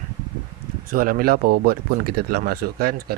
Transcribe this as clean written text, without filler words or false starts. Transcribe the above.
So alhamdulillah powerboard pun kita telah masukkan. Sekarang.